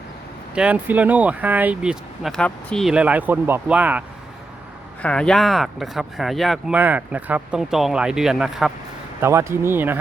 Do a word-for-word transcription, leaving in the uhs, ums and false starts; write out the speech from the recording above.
แกรนด์ฟิลาโนไฮบริดนะครับที่หลายๆ คนบอกว่า หายากนะครับ หายากมากนะครับ ต้องจองหลายเดือนนะครับ แต่ว่าที่นี่นะฮะ